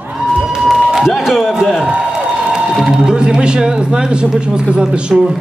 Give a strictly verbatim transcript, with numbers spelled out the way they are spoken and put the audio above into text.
Дякую, Ф Д Р. Друзі, ми ще знаєте, що хочемо сказати, що.